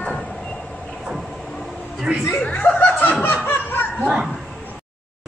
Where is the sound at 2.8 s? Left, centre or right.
Left.